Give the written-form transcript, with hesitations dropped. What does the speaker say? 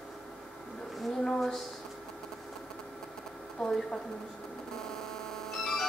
Minus 24 minus.